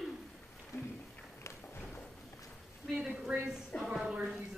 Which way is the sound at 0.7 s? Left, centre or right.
Left.